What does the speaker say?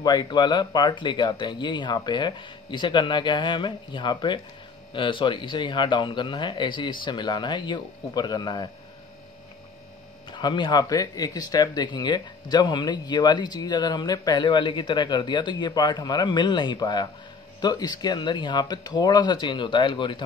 White वाला part लेके आते हैं। ये यहाँ पे है, इसे करना क्या है हमें यहाँ पे सॉरी इसे यहाँ डाउन करना है, ऐसे ही इससे मिलाना है, ये ऊपर करना है। हम यहाँ पे एक स्टेप देखेंगे, जब हमने ये वाली चीज़ अगर हमने पहले वाले की तरह कर दिया तो ये पार्ट हमारा मिल नहीं पाया। तो इसके अंदर यहाँ पे थोड़ा सा चेंज होता है एल्गोरिथम।